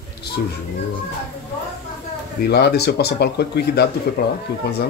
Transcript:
Sujou. De lá desceu pra São Paulo. Com que idade tu foi pra lá? Com quantos anos?